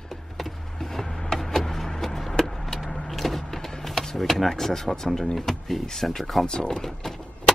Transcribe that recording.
So we can access what's underneath the center console.